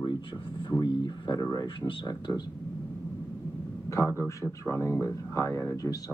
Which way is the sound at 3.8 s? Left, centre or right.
Left.